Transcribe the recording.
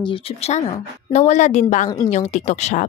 YouTube channel. Nawala din ba ang inyong TikTok shop?